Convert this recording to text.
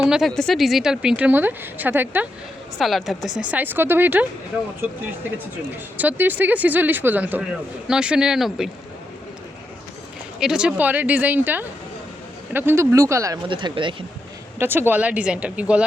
ওড়না থাকতেছে ডিজিটাল প্রিন্টের মধ্যে, সাথে একটা সালার থাকতেছে। সাইজ কত ভাই এটা? এটাও 36 থেকে 46। 36 থেকে 46 পর্যন্ত, 999। এটা হচ্ছে পরের ডিজাইনটা, এটা কিন্তু ব্লু কালার মধ্যে থাকবে। দেখেন, এটা হচ্ছে গলার ডিজাইনটা আর কি, গলার।